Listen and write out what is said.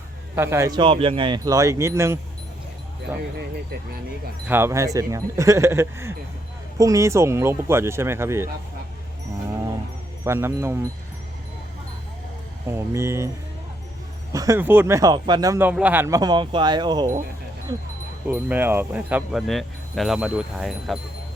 ถ้าใครชอบยังไง รออีกนิดนึง เดี๋ยวให้เสร็จงานนี้ก่อน ครับให้เสร็จงาน พรุ่งนี้ส่งลงประกวดอยู่ใช่ไหมครับพี่ ครับครับ อ๋อฟันน้ำนม โอ้มี พูดไม่ออกฟันน้ำนมแล้วหันมามองควาย โอ้โห พูดไม่ออกเลยครับ วันนี้เดี๋ยวเรามาดูท้ายกันครับ